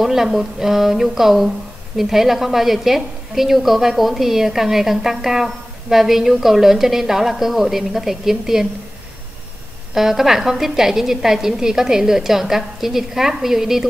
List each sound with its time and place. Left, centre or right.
0.0 s a woman's voice: centre
9.9 s a woman's voice: centre